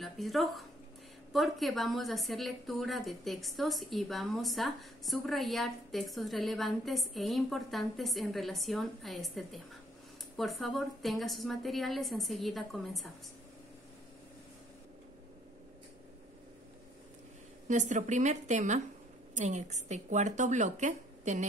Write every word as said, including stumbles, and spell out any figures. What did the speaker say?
Lápiz rojo, porque vamos a hacer lectura de textos y vamos a subrayar textos relevantes e importantes en relación a este tema. Por favor, tenga sus materiales, enseguida comenzamos. Nuestro primer tema en este cuarto bloque tenemos